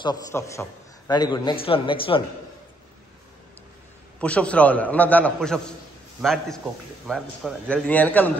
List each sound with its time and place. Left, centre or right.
0.0 s a man's voice: centre
4.2 s a man's voice: centre